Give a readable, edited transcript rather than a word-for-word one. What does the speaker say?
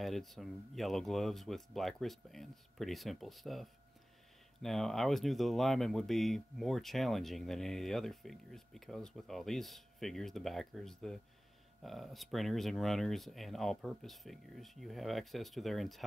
Added some yellow gloves with black wristbands. Pretty simple stuff. Now, I always knew the lineman would be more challenging than any of the other figures because with all these figures, the backers, the sprinters and runners, and all-purpose figures, you have access to their entire